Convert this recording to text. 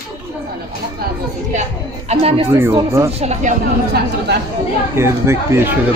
Uzun yolda gezmek diye şöyle.